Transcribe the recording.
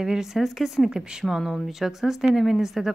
Verirseniz kesinlikle pişman olmayacaksınız. Denemenizde de